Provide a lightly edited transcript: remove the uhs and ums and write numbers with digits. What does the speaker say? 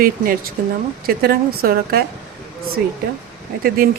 Sweet నేర్చుకుందాము. చతురంగ సొరకాయ sweet. అయితే దీనికి